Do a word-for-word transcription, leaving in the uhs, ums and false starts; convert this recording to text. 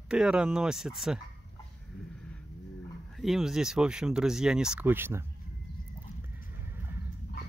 Тера носится. Им здесь, в общем, друзья, не скучно.